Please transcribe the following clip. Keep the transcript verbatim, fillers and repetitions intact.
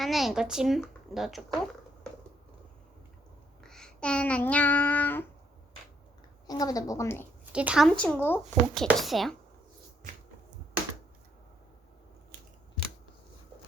나는 이거 짐 넣어주고. 네, 안녕. 생각보다 무겁네. 이제 다음 친구 보호해주세요.